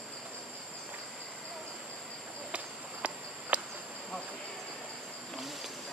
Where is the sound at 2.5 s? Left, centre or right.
Right.